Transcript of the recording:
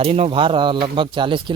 લારીનો ભાર લગભગ 40 કિલો.